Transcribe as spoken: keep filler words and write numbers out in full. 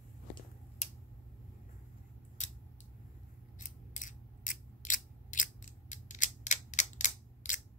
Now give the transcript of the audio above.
(no speech)